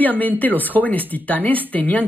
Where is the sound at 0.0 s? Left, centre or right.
Left.